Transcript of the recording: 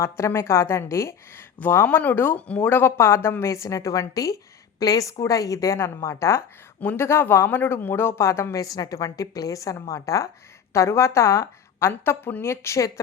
మాత్రమే కాదండి, వామనుడు మూడవ పాదం వేసినటువంటి ప్లేస్ కూడా ఇదేనమాట. ముందుగా వామనుడు మూడవ పాదం వేసినటువంటి ప్లేస్ అనమాట. తరువాత అంత పుణ్యక్షేత్రం.